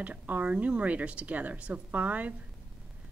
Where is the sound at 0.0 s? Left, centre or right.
Right.